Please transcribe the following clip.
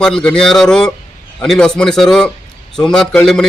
Patil ಗಣಿಯಾರವರು, Anil Hosmani ಸರು, Somnath Kallimani.